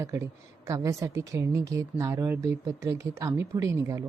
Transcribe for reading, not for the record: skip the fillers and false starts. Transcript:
काव्यासाठी खेळणी घेत, नारळ बेलपत्र घेत आम्ही पुढे निघालो.